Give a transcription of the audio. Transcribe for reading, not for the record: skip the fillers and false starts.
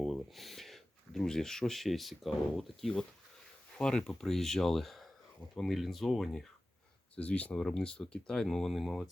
Друзі, що ще є цікаво? Отакі от фари поприїжджали. От вони лінзовані. Це, звісно, виробництво Китай, але вони молодці.